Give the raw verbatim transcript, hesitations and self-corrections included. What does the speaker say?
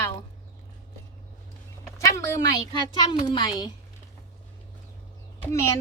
ช่างมือใหม่ค่ะ ช่างมือใหม่ แมน.